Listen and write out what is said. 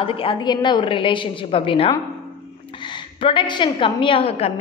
அது என்ன ஒரு ரிலேஷன்ஷிப் அப்படின்னா, ப்ரொடக்ஷன் கம்மியாக.